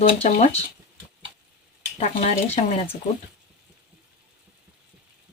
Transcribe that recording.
2 चम्मच टाकणार आहे शेंगदाण्याचं कूट.